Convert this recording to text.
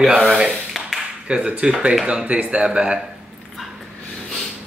Be alright. Because the toothpaste don't taste that bad. Fuck.